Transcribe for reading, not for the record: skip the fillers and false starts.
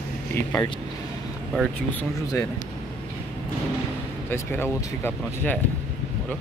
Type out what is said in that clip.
E partiu São José, né? Só esperar o outro ficar pronto e já era. Demorou?